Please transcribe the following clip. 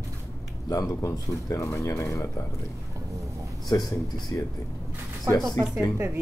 Dando consulta en la mañana y en la tarde. 67. ¿Cuántos pacientes?